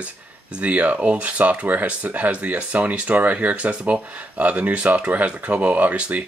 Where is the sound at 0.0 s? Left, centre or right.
Right.